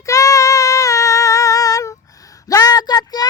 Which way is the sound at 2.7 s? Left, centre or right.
Left.